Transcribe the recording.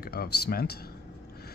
Of cement.